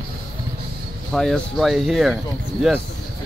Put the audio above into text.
Pius right here. Yes.